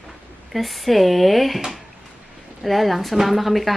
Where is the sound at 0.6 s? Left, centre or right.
Centre.